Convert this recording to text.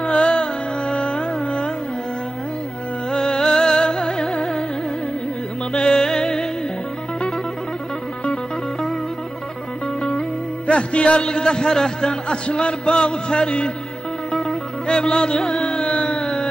Bəxtiyarlıqda fərəhdən açılar bağı fəri evladım.